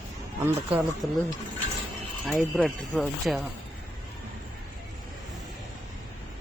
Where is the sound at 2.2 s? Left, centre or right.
Centre.